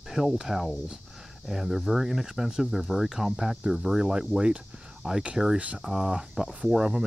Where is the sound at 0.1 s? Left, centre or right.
Centre.